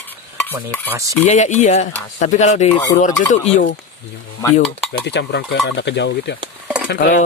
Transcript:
Menipas. Iya ya iya. Tapi kalau di Purworejo tuh iyo. Iyo. Berarti campuran ke rada ke jauh gitu ya. Kan kalau